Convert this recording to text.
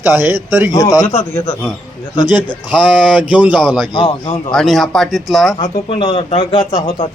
आहे तरी घेतात? हो, घेतात घेतात. म्हणजे हा घेऊन जावं लागेल. हा, घेऊन जावं. आणि हा पाटीतला? हा, तो पण डगाचा होता.